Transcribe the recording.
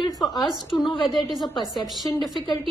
For us to know whether it is a perception difficulty.